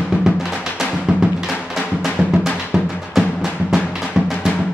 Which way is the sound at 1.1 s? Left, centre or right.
Centre.